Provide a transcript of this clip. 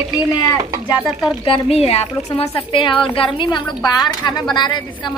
लेकिन ज़्यादातर गर्मी है, आप लोग समझ सकते हैं। और गर्मी में हम लोग बाहर खाना बना रहे हैं, इसका।